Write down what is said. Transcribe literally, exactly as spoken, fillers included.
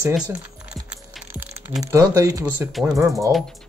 Essência. O tanto aí que você põe é normal.